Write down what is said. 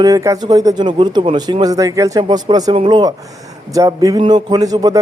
শরীরের কার্যকারিতার জন্য গুরুত্বপূর্ণ। শিং মাছে থাকে ক্যালসিয়াম, ফসফরাস এবং লোহা, যা বিভিন্ন খনিজ উপাদান।